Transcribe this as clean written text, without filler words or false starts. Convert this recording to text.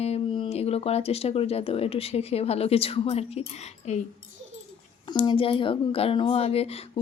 এগুলো করার চেষ্টা করি যাতে ও একটু শেখে ভালো কিছু আর কি। এই যাই হোক, কারণ ও আগে।